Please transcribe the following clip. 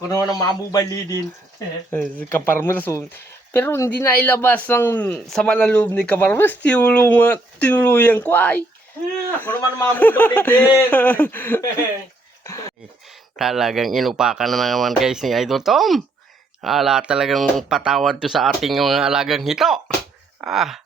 Ako naman ang mamubali din. Si Kaparmers, oh. Pero hindi na ilabas ang sama ng loob ni Kaparmers. Tinuluyan ko ay. Ako naman mamubali din. Talagang inupakan na naman guys ni Idol Tom. Ala talagang patawad to sa ating mga alagang hito. Ah.